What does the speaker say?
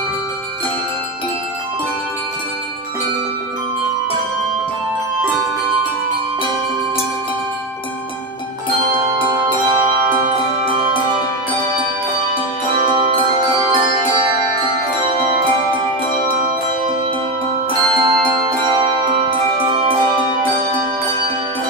(no speech)